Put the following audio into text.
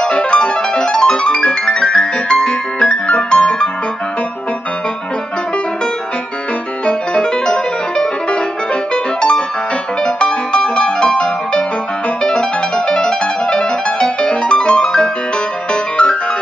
(no speech)